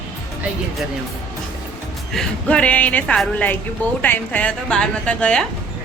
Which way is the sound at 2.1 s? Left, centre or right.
Centre.